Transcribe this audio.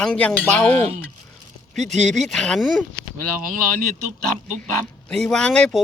งอย่างเบา พิถีพิถัน เวลาของเราเนี่ยตุ๊บตับตุ๊บตับ ตีวางให้ผม